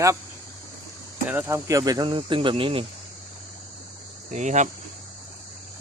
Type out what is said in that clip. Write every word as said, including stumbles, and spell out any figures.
ครับ เดี๋ยวเราทำเกลียวเบ็ดให้มันตึงๆแบบนี้นี่ อย่างนี้ครับ